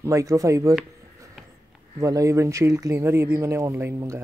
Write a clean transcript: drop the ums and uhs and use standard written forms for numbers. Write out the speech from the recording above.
Microfibre वाला ये windshield cleaner, ये भी मैंने ऑनलाइन मंगाया।